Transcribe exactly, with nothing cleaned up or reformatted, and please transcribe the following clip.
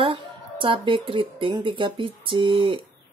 Cabai keriting tiga biji.